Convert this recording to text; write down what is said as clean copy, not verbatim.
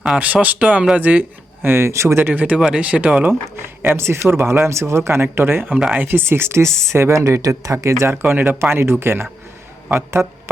আর ষষ্ঠ আমরা যে সুবিধাটি পেতে পারি সেটা হলো MC4, ভালো MC4 কানেক্টরে আমরা IP67 rated থাকে, যার কারণে এটা পানি ঢুকে না, অর্থাৎ।